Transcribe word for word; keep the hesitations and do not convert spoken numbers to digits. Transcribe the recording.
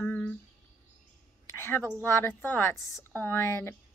Um, I have a lot of thoughts on